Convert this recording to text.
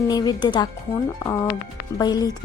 नैवेद्य दाखवून बैल.